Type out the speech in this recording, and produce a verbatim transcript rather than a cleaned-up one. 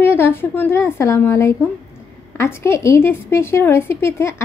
প্রিয় দর্শক বন্ধুরা, আসসালামু আলাইকুম। আজকে ঈদ স্পেশাল রেসিপিতে।